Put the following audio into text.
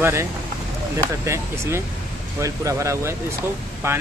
है, देख सकते हैं इसमें ऑयल पूरा भरा हुआ है। तो इसको पानी।